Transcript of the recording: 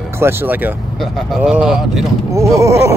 Clutch it like a... Oh. They don't. Whoa.